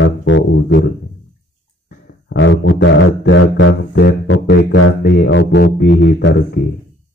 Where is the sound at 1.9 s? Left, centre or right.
Left.